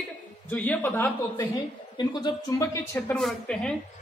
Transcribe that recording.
जो ये पदार्थ होते हैं इनको जब चुंबकीय क्षेत्र में रखते हैं।